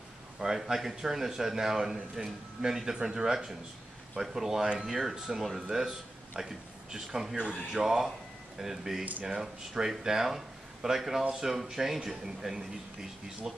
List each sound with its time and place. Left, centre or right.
0.4 s speech: right
0.7 s a man's voice: centre